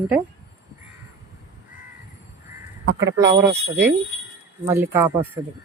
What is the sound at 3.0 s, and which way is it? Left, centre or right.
Speech, centre.